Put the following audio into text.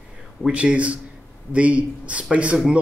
which is the space of